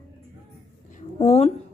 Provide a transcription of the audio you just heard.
Un.